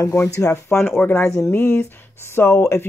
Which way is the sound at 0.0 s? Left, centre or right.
Left.